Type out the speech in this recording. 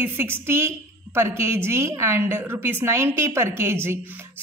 60 per kg and rupees 90 per kg.